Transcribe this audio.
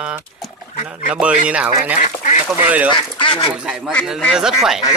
nó bơi như nào các bạn nhé. Nó có bơi được không? Nó rất khỏe.